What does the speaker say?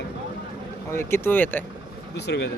होय, किती वेत आहे? दुसरं वेळ.